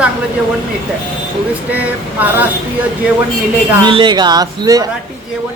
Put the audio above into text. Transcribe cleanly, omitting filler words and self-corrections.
चांगलं जेवण मिळतंय. टुरिस्ट महाराष्ट्रीय जेवण मिलेगा. मिलेगा असले. मराठी जेवण.